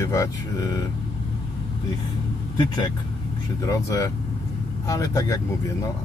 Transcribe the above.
Tych tyczek przy drodze, ale tak jak mówię, no.